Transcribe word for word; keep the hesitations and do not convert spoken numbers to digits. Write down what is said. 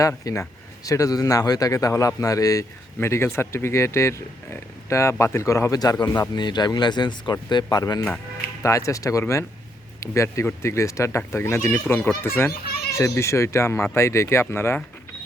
কিনা। সেটা যদি না হয়ে থাকে, তাহলে আপনার এই মেডিকেল সার্টিফিকেটের টা বাতিল করা হবে, যার কারণে আপনি ড্রাইভিং লাইসেন্স করতে পারবেন না। তাই চেষ্টা করবেন বিআরটি কর্তৃক রেজিস্টার ডাক্তার কিনা যিনি পূরণ করতেছেন, সে বিষয়টা মাথায় রেখে আপনারা।